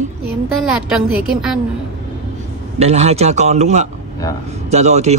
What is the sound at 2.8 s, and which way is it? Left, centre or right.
Speech, right.